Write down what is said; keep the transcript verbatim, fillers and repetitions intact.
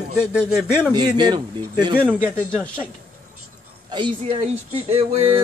That, that, that venom hitting That venom, that that, that venom. venom got that junk shaking. Hey, you see how he spit that way?